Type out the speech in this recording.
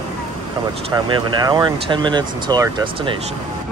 How much time? We have an hour and 10 minutes until our destination.